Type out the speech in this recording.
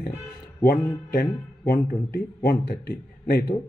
110, 120, 130 नहीं तो।